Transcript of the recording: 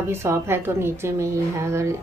अभी शॉप है तो नीचे में ही है, अगर।